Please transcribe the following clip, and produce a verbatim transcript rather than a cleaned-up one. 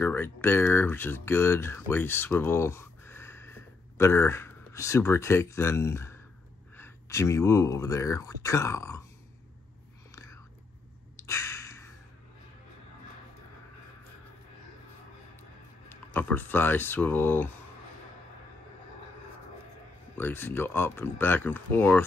Right there, which is good. Waist swivel. Better super kick than Jimmy Woo over there. Upper thigh swivel. Legs can go up and back and forth.